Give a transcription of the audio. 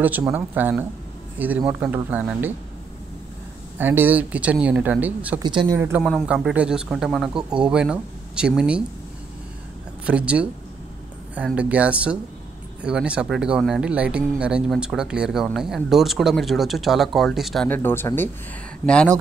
చూడొచ్చు మనం ఫ్యాన్, ఇది remote control fan అండి. అండ్ ఇది కిచెన్ యూనిట్ అండి. సో కిచెన్ యూనిట్లో మనం కంప్లీట్గా చూసుకుంటే మనకు oven, chimney, fridge and gas ఇవన్నీ సపరేట్గా ఉన్నాయండి. లైటింగ్ అరేంజ్మెంట్స్ కూడా క్లియర్గా ఉన్నాయి. అండ్ డోర్స్ కూడా మీరు చూడొచ్చు, చాలా quality standard doors అండి. నానో.